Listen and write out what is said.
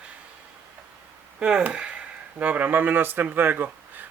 Ech, dobra, mamy następnego.